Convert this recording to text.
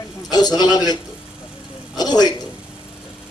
ಅದು ಸದಲಾದಲ್ಲಿತ್ತು, ಅದು ಹೋಯಿತು.